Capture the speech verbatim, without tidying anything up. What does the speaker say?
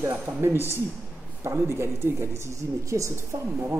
De la femme, même ici, parler d'égalité, égalité, je dis, mais qui est cette femme avant?